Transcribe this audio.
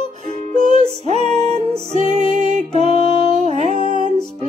Guds hensigt og hans.